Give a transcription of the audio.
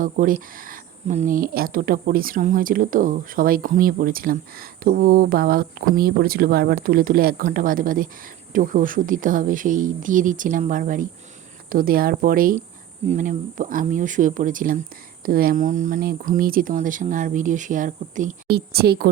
করে মানে এতটা পরিশ্রম হয়েছিল তো সবাই ঘুমিয়ে পড়েছিলাম। তবুও বাবা ঘুমিয়ে পড়েছিল, বারবার তুলে তুলে 1 ঘন্টা বাদে বাদে চোখে ওষুধ দিতে হবে, সেই দিয়ে দিচ্ছিলাম বারবারই। তো দেওয়ার পরেই মানে আমিও শুয়ে পড়েছিলাম। তো এমন মানে ঘুমিয়েছি, তোমাদের সঙ্গে আর ভিডিও শেয়ার করতে ইচ্ছেই।